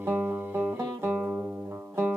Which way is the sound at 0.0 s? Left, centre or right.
Right.